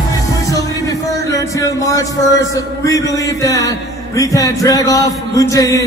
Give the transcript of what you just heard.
Push a little bit further until March 1st. We believe that we can drag off Moon Jae-in.